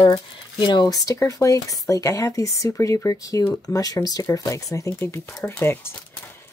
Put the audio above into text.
You know, sticker flakes. Like I have these super duper cute mushroom sticker flakes, and I think they'd be perfect.